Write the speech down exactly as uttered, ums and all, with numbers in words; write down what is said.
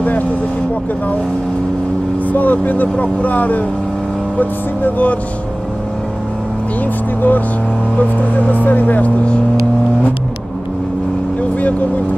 Destas aqui para o canal. Se vale a pena procurar patrocinadores e investidores para vos trazer uma série destas. Eu via com muito